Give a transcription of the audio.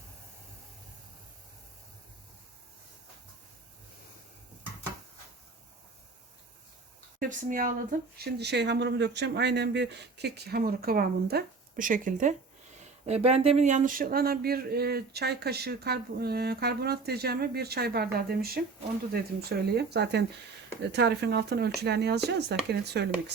Tepsimi yağladım. Şimdi hamurumu dökeceğim. Aynen bir kek hamuru kıvamında. Bu şekilde. Ben demin yanlışlıkla bir çay kaşığı karbonat diyeceğime bir çay bardağı demişim. Onu da dedim söyleyeyim. Zaten tarifin altına ölçülerini yazacağız da yine söylemek istedim.